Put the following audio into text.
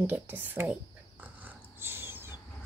Get to sleep.